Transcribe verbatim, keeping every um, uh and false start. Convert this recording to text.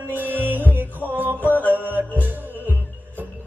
นี้ขอเปิด